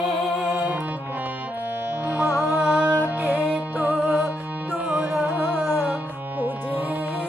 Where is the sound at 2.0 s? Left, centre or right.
Right.